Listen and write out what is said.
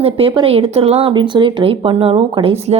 அந்த பேப்பரை எடுத்துடலாம் அப்படின்னு சொல்லி ட்ரை பண்ணாலும் கடைசியில்.